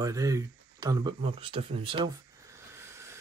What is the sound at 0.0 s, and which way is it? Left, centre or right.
Speech, centre.